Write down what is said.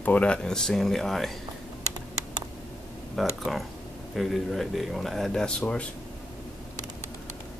Repo.insanelyi.com. Here it is right there. You want to add that source.